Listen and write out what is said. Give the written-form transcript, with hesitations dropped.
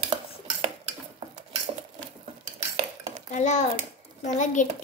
நல்லா நல்லா கெட்டி.